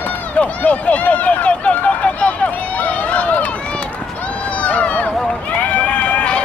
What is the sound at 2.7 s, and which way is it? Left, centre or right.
Run, left.